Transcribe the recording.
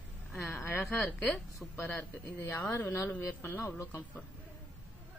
அழகா இருக்கு, சூப்பரா இருக்கு. இது யார் வேணாலும் வியர் பண்ணலாம், அவ்வளோ கம்ஃபர்ட்.